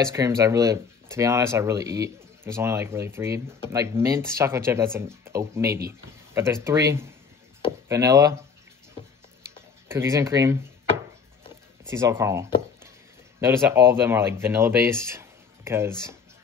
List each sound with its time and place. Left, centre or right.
0.0 s speech: centre
9.8 s speech: centre
11.8 s speech: centre